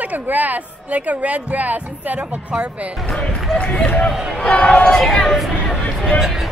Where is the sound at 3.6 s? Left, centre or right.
Left.